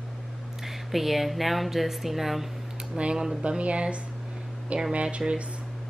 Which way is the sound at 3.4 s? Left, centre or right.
Right.